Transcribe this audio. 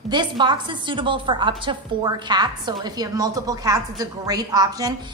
This box is suitable for up to 4 cats, so if you have multiple cats, it's a great option.